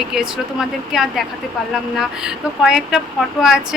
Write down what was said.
গিয়েছিলো, তোমাদেরকে আর দেখাতে পারলাম না। তো কয়েকটা ফটো আছে।